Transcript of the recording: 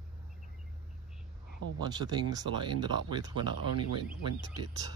A whole bunch of things that I ended up with when I only went to get